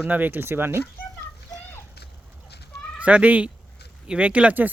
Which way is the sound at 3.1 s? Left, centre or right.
Centre.